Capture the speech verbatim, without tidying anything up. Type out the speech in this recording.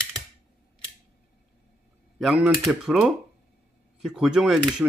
양면 테이프로 이렇게 고정해 주시면.